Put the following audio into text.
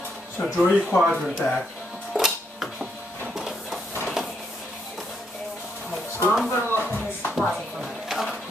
So draw your quadrant back. I'm gonna look in his closet for a minute. Okay.